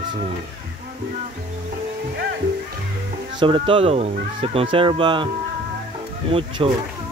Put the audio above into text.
Sobre todo se conserva mucho.